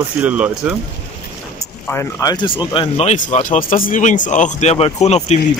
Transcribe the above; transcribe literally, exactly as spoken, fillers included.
Viele Leute. Ein altes und ein neues Rathaus. Das ist übrigens auch der Balkon, auf dem die